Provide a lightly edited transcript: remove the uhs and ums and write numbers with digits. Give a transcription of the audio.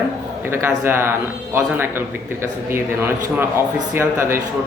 একটা কাজ অজানা একটা ব্যক্তির কাছে দিয়ে দেন। অনেক সময় অফিসিয়াল তাদের।